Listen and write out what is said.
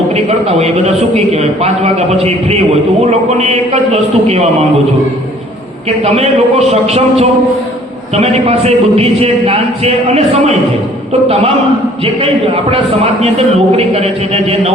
નોકરી કરતા હોય એ બધા સુખી કહેવાય, 5 વાગ્યા પછી ફ્રી હોય. તો હું લોકોને એક જ વસ્તુ કહેવા માંગુ છું કે તમે લોકો સક્ષમ છો, તમારી પાસે બુદ્ધિ છે, જ્ઞાન છે અને સમય છે, તો તમામ જે કંઈ આપણા સમાજની અંદર નોકરી કરે છે, જે.